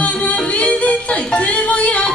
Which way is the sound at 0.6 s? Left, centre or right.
Left.